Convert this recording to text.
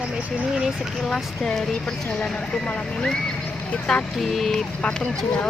Sampai sini ini sekilas dari perjalananku malam ini. Kita di Patung Jelawat.